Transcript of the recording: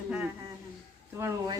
হ্যাঁ হ্যাঁ হ্যাঁ, তোমার মোবাইল।